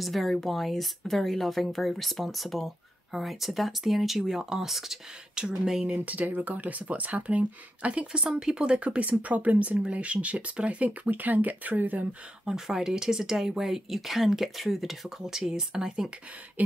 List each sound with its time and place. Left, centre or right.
0.0 s speech: centre
6.0 s speech: right
12.4 s speech: centre
16.6 s a sound: right